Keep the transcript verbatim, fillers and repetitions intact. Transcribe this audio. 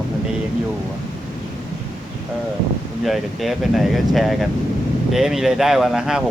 พนียังอยู่อะ เออลุงใหญ่กับเจ๊ไปไหนก็แชร์กัน เจ๊มีรายได้วันละห้าหก